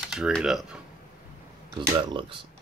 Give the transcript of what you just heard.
Straight up, because that looks